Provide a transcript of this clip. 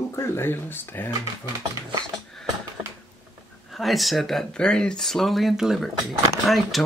Ukulelist and vocalist. I said that very slowly and deliberately. I don't